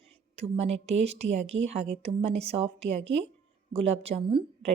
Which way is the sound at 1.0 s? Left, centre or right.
Right.